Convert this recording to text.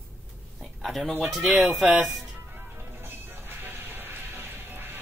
I don't know what to do first.